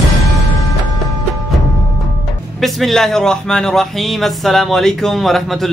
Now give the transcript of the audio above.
बिस्मिल्लाहिर्रहमानिर्रहीम। अस्सलाम वालेकुम।